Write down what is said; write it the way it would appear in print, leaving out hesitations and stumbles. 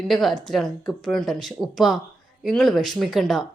കാര്യത്തിലാണ് എനിക്ക് ഇപ്പോഴും ടെൻഷൻ. ഉപ്പാ, നിങ്ങൾ വിഷമിക്കണ്ട.